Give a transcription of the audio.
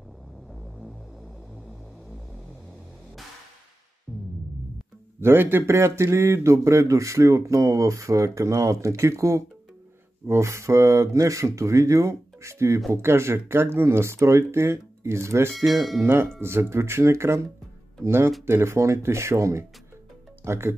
Здравейте, приятели! Добре дошли отново в каналът на Кико. В днешното видео ще ви покажа как да настроите известия на заключен екран на телефоните Xiaomi. А